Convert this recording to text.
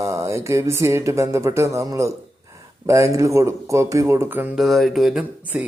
KBC ആയിട്ട് ബന്ധപ്പെട്ട് നമ്മൾ ബാങ്കിൽ കോപ്പി കൊടുക്കേണ്ടതായിട്ട് വരും.